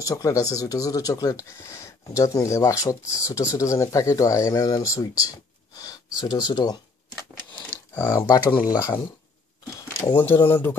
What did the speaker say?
Chocolate আছে, ছোট ছোট চকলেট যত মিলে বাক্সত ছোট ছোট যেন প্যাকেট হয়, M&M sweet, ছোট ছোট বাটনর লাখান। অগুন ধরনের।